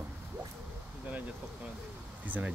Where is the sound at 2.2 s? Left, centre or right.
Right.